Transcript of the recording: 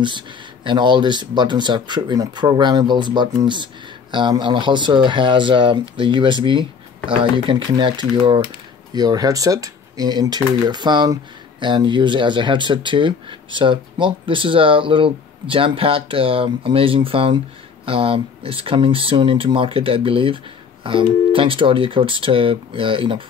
And all these buttons are programmable buttons, and also has the USB. You can connect your headset into your phone and use it as a headset too. So, well, this is a little jam-packed, amazing phone. It's coming soon into market, I believe. Thanks to AudioCodes to